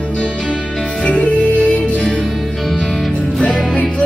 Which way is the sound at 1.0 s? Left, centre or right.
Left.